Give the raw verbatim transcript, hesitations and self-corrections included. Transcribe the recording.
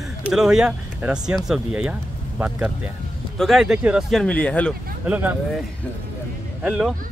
चलो भैया रशियन सब भी है यार, बात करते हैं। तो गाइस देखिए रशियन मिली है। Hello hello ma'am, hello.